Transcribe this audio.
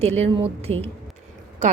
তেলের মধ্যেই।